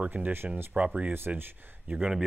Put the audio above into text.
Conditions, proper usage, you're going to be